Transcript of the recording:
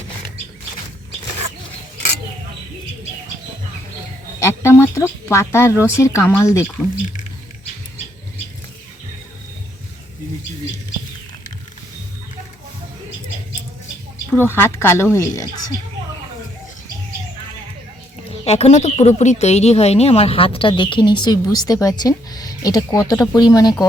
একটা মাত্র পাতার রসের কামাল দেখুন। পুরো হাত কালো হয়ে যাচ্ছে। এখনও তো পুরোপুরি তৈরি হয়নি, আমার হাতটা দেখে নিশ্চয়ই বুঝতে পারছেন এটা কতটা পরিমাণে।